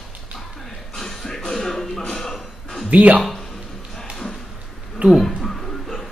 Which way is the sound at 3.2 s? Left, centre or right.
Centre.